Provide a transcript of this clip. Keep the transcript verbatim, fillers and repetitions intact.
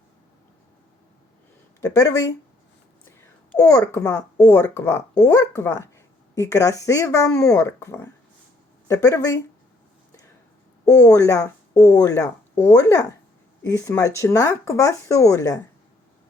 Тепер ви. Орква, орква, орква і красива морква. Тепер ви. Оля, Оля, Оля і смачна квасоля.